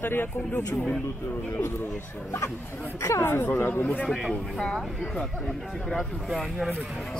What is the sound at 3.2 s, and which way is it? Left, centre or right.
Speech, left.